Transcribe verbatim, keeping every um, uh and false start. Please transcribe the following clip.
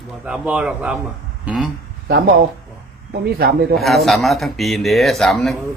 บ่สามบ่ดอกสามอ่ะ หืม สามบ่เอาบ่มีสามเลยตัวของเรา หาสามารถทั้งปีเด้สามนั่น